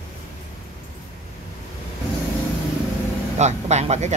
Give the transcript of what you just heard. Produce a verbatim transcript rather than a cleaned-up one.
Rồi các bạn bật cái.